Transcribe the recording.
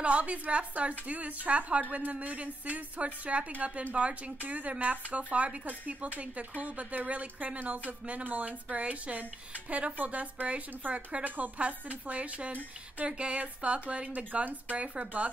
What all these rap stars do is trap hard when the mood ensues towards strapping up and barging through. Their maps go far because people think they're cool, but they're really criminals with minimal inspiration. Pitiful desperation for a critical pest inflation. They're gay as fuck, letting the gun spray for bucks.